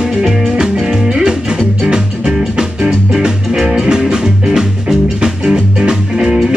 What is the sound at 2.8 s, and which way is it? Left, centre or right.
Music, right.